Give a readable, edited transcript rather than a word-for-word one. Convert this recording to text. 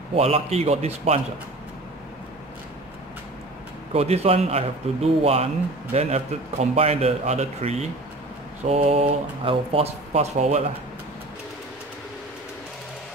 Wow, lucky got this sponge. Got this one I have to do one, then I have to combine the other three. So I will fast forward lah.